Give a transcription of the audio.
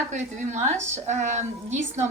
Дякую тобі, Маш. Дійсно.